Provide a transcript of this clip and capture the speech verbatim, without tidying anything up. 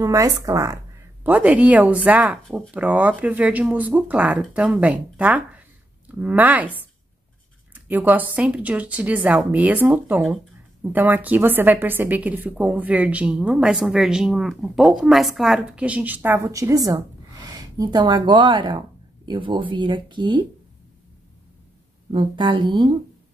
Mais claro. Poderia usar o próprio verde musgo claro também, tá? Mas eu gosto sempre de utilizar o mesmo tom. Então, aqui você vai perceber que ele ficou um verdinho, mas um verdinho um pouco mais claro do que a gente estava utilizando. Então, agora, ó, eu vou vir aqui no talinho.